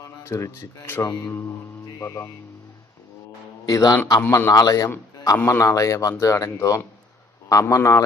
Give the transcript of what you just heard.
திருச்சிற்றம்பலம். இதுதான் அம்மன் ஆலயம். அம்மன் ஆலயம் வந்து அடைந்தோம். அம்மன்.